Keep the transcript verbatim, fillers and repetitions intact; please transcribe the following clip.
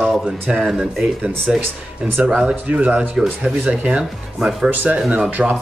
Then ten, then eight, then six. And so what I like to do is I like to go as heavy as I can on my first set, and then I'll drop.